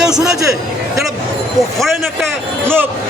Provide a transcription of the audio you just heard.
কেউ শুনেছে যারা ফরেন একটা লোক?